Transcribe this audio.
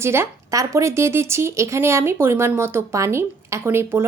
জিরা। তারপরে দিয়ে দিচ্ছি এখানে আমি পরিমাণ মতো পানি। এখন এই পোলাও।